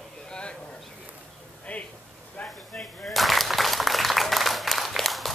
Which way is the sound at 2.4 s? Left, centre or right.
Centre.